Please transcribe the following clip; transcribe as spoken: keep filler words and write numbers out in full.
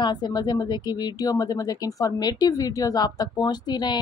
से मज़े मज़े की वीडियो, मज़े मज़े की इंफॉर्मेटिव वीडियोज़ आप तक पहुंचती रहें।